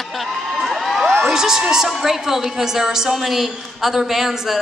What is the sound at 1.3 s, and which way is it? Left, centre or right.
A woman's voice, centre.